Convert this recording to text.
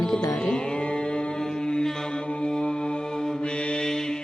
దారి.